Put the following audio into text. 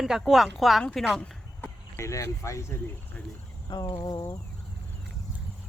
นก็กว้างขวางพี่น้อง แลนไฟใช่นี่ใช่นี่ โอ้